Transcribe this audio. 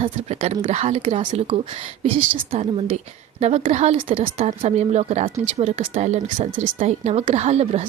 శాస్త్ర ప్రకారం గ్రహాలకి రాశులకు విశిష్ట స్థానం ఉంది. నవగ్రహాలు స్థిర సమయంలో ఒక రాశి నుంచి మరొక స్థాయిలోనికి సంచరిస్తాయి. నవగ్రహాల్లో.